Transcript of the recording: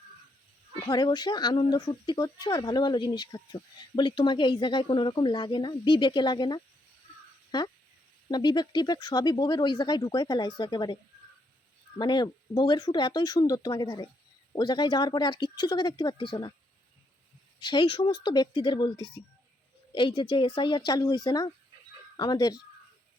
ঘরে বসে আনন্দ ফুর্তি করছো আর ভালো ভালো জিনিস খাচ্ছ। বলি তোমাকে এই জায়গায় কোনো রকম লাগে না? বিবেকে লাগে না? হ্যাঁ, না বিবেক টিবেক সবই বউয়ের ওই জায়গায় ঢুকাই ফেলাইছো একেবারে। মানে বউয়ের ফুটো এতই সুন্দর তোমাকে ধারে, ওই জায়গায় যাওয়ার পরে আর কিচ্ছু চোখে দেখতে পাচ্ছিস না। সেই সমস্ত ব্যক্তিদের বলতেছি, এই যে যে এসআইআর চালু হয়েছে না আমাদের।